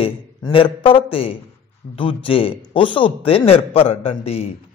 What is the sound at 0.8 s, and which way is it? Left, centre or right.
A man's voice, left.